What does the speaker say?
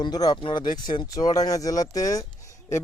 বন্ধুরা, আপনারা দেখছেন চুয়াডাঙ্গা জেলাতে।